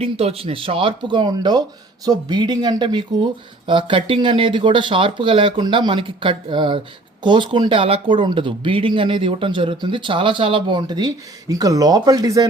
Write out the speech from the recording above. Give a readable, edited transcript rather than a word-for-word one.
బీడింగ్తో వచ్చినాయి, షార్ప్గా ఉండవు. సో బీడింగ్ అంటే మీకు కటింగ్ అనేది కూడా షార్ప్గా లేకుండా మనకి కోసుకుంటే అలా కూడా ఉండదు. బీడింగ్ అనేది ఇవ్వటం జరుగుతుంది. చాలా చాలా బాగుంటుంది. ఇంకా లోపల డిజైన్.